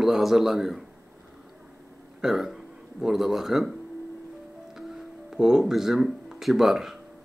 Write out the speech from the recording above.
Burada hazırlanıyor. Evet. Burada bakın. Bu bizim kibar.